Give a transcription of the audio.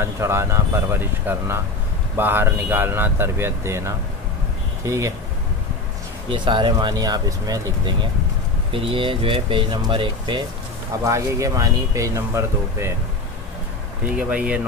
चढ़ाना, परवरिश करना, बाहर निकालना, तरबियत देना, ठीक है। ये सारे मानी आप इसमें लिख देंगे। फिर ये जो है पेज नंबर 1 पे, अब आगे के मानी पेज नंबर 2 पे है, ठीक है भाई। ये।